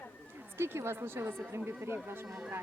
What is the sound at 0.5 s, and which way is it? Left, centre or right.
A woman's voice, right.